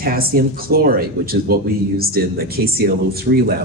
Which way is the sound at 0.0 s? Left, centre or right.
Right.